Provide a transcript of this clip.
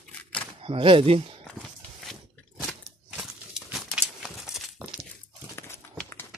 حنا غاديين.